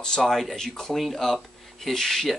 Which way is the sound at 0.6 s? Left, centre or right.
Centre.